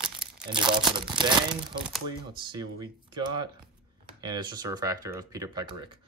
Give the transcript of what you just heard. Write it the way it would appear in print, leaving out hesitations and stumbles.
End it off with a bang, hopefully. Let's see what we got. And it's just a refractor of Peter Pekarik.